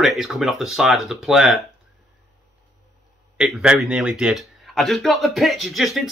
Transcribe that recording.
Is coming off the side of the plate. It very nearly did. I just got the picture just in